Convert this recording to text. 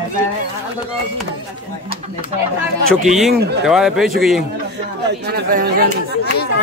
Chuquillín, te va a despedir, Chuquillín.